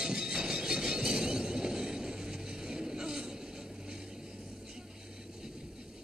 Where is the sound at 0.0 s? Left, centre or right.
Centre.